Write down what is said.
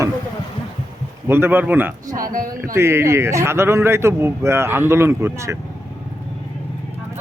বলতে পারবো না, তো এড়িয়ে গেছে। সাধারণরাই তো আন্দোলন করছে।